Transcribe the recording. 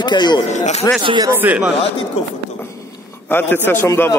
ניקיון, אחרי שיצא. אל תתקוף אותו. אל תצא שום דבר.